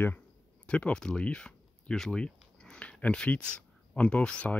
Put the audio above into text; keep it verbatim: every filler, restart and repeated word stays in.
Tip of the leaf, usually, and feeds on both sides.